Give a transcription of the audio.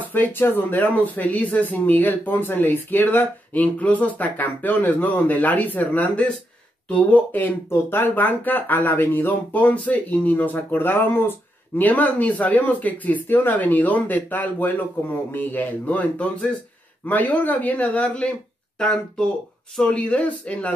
Fechas donde éramos felices sin Miguel Ponce en la izquierda, incluso hasta campeones, ¿no? Donde Laris Hernández tuvo en total banca al Avenidón Ponce y ni nos acordábamos, ni además ni sabíamos que existía un Avenidón de tal vuelo como Miguel, ¿no? Entonces, Mayorga viene a darle tanto solidez en la